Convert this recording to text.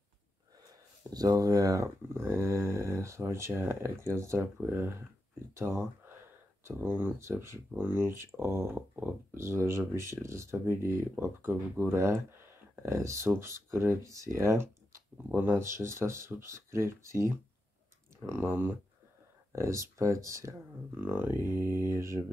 Widzowie, słuchajcie, jak ja zdrapuję to wam chcę przypomnieć, żebyście zostawili łapkę w górę, subskrypcję, bo na 300 subskrypcji mam specjal. No i żeby